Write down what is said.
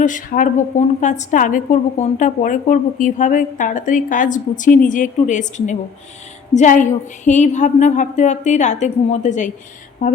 সারবো, কোন কাজটা আগে করব, কোনটা পরে করব, কীভাবে তাড়াতাড়ি কাজ গুছিয়ে নিজে একটু রেস্ট নেব। যাই হোক, এই ভাবনা ভাবতে ভাবতেই রাতে ঘুমোতে যাই। ভাবি।